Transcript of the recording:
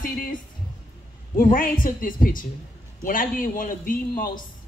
See this? Well, Rain took this picture when I did one of the most